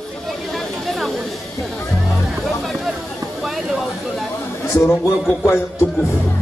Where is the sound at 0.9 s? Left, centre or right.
Centre.